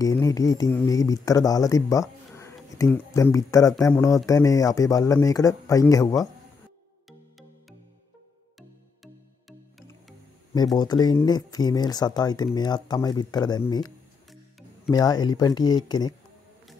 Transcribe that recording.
ගේන්න හිටියේ. ඉතින් මේකේ බිත්තර දාලා තිබ්බා. ඉතින් දැන් බිත්තරත් නෑ මොනවත් නෑ. මේ අපේ බල්ලා මේකට පයින් ගැහුවා. මේ බෝතලේ ඉන්නේ ෆීමේල් සතා. ඉතින් මෙයාත් තමයි බිත්තර දැම්මේ. මෙයා එලිෆන්ටියෙක් කෙනෙක්.